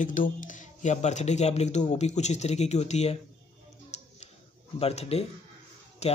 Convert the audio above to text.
लिख दो या बर्थडे कैप लिख दो, वो भी कुछ इस तरीके की होती है, बर्थडे।